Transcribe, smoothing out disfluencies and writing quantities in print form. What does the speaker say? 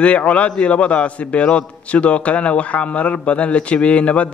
Colaadii labadaasi beelood. Sidoo kalena waxaa marar badan la jebiyey nabad.